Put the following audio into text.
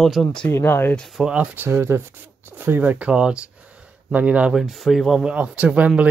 Well done to United for after the three red cards. Man United win 3-1. We're off to Wembley.